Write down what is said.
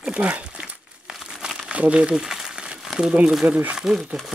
Опа. Правда, я тут с трудом догадываюсь, что это такое.